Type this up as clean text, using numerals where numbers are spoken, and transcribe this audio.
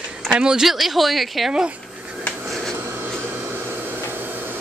I'm legitimately holding a camera.